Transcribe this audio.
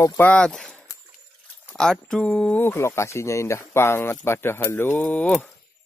Obat. Aduh, lokasinya indah banget padahal loh.